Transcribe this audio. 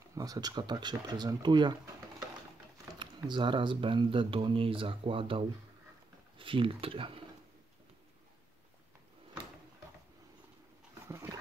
Maseczka tak się prezentuje. Zaraz będę do niej zakładał filtry.